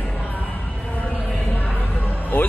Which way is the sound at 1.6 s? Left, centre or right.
Left.